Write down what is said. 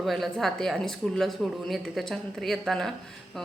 सोडवायला जाते आणि स्कूलला सोडवून येते. त्याच्यानंतर येताना.